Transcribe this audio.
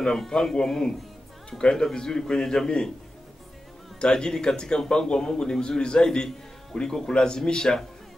Na mpango wa Mungu tukaenda vizuri kwenye jamii. Tajiri katika mpango wa Mungu ni mzuri zaidi kuliko kulazimisha.